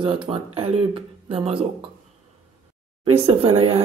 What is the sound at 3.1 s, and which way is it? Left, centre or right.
Speech, right.